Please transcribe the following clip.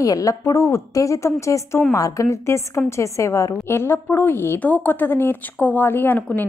ఎల్లప్పుడూ ఉత్తేజితం చేస్తూ మార్గనిర్దేశకం చేసేవారు. ఎల్లప్పుడూ ఏదో కొత్తది నేర్చుకోవాలి అనుకునే.